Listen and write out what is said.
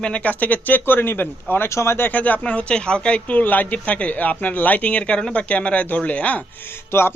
কাছ থেকে চেক করে নেবেন। অনেক সময় দেখা যায় আপনার হচ্ছে হালকা একটু লাইট ডিপ থাকে আপনার লাইটিংয়ের কারণে বা ক্যামেরায় ধরলে, হ্যাঁ। তো।